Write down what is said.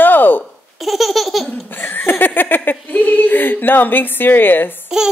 No. No, I'm being serious.